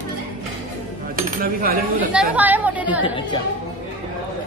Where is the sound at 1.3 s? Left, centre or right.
Right.